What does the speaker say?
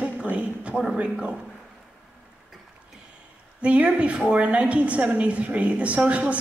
Specifically Puerto Rico. The year before, in 1973, the Socialist